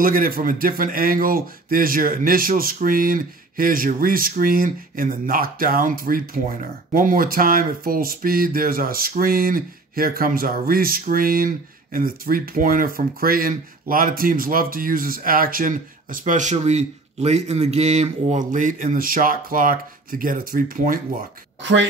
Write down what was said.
Look at it from a different angle. There's your initial screen. Here's your rescreen and the knockdown three-pointer. One more time at full speed. There's our screen. Here comes our rescreen and the three-pointer from Creighton. A lot of teams love to use this action, especially late in the game or late in the shot clock to get a three-point look. Creighton.